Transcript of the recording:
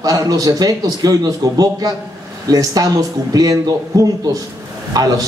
Para los efectos que hoy nos convoca, le estamos cumpliendo juntos a los